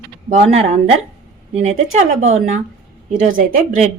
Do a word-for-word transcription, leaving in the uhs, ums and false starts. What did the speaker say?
బాగున్నారా అందరు? నేనైతే చాలా బాగున్నా. ఈరోజైతే బ్రెడ్.